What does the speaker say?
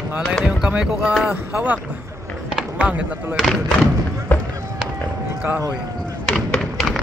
Ngalay na yung kamay ko kahawak. Pumangit na tuloy ito dito. Yung kahoy.